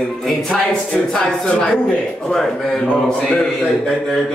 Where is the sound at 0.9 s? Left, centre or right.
Centre.